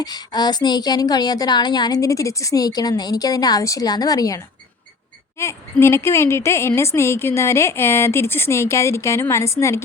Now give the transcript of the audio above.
സ്നേഹിക്കാനും കഴിയാത്ത ഒരാളെ ഞാനെന്തിന് തിരിച്ച് സ്നേഹിക്കണമെന്ന്, എനിക്കതിന്റെ ആവശ്യമില്ല എന്ന് പറയുകയാണ്. നിനക്ക് വേണ്ടിയിട്ട് എന്നെ സ്നേഹിക്കുന്നവരെ തിരിച്ച് സ്നേഹിക്കാതിരിക്കാനും മനസ്സ് നൽകി.